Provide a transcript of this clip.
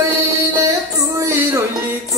রে তুই রইলি।